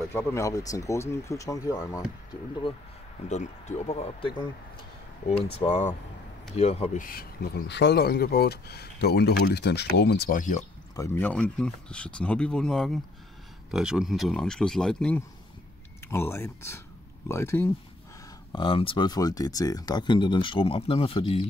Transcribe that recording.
Klappe. Wir haben jetzt den großen Kühlschrank hier, einmal die untere und dann die obere Abdeckung. Und zwar hier habe ich noch einen Schalter angebaut. Da unten hole ich den Strom und zwar hier bei mir unten. Das ist jetzt ein Hobbywohnwagen. Da ist unten so ein Anschluss Lightning. Lighting. 12 Volt DC. Da könnt ihr den Strom abnehmen für die